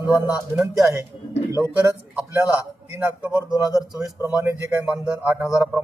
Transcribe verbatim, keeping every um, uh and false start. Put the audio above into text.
बांधवांना विनंती आहे की लवकरच आपल्याला तीन ऑक्टोबर दोन हजार चोवीस प्रमाणे जे काही मानधन आठ हजाराप्रमाणे.